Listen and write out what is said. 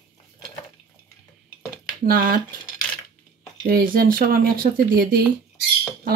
Nut, Ryzen সব আমি একসাথে দিয়ে দিই।